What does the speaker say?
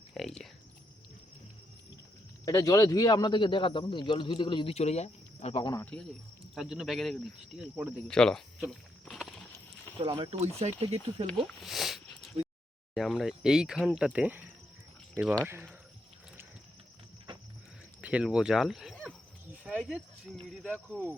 এই যে। এটা জলে ধুয়ে আপনাদেরকে দেখাতাম, কিন্তু জলে ধুয়ে দেখলে যদি চলে যায় আর পাবো না, ঠিক আছে? তার জন্য ব্যাগে রেখে দিচ্ছি, ঠিক আছে? পরে দেখবে। চলো। চলো। চলো, আমরা একটু ওই সাইড থেকে একটু ফেলবো। আমরা এইখানটাতে এবার ফেলবো জাল। কি সাইজের চিংড়ি দেখো।